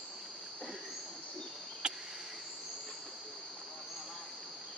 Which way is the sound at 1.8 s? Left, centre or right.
Right.